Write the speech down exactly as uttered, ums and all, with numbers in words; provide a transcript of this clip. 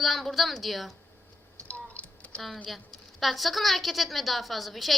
Lan burada mı diyor? Tamam, gel. Bak, sakın hareket etme daha fazla. Bir şey.